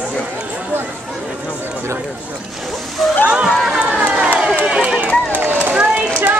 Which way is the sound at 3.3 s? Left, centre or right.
Right.